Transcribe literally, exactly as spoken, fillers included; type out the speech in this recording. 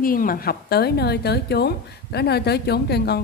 Viên mà học tới nơi tới chốn, tới nơi tới chốn trên con.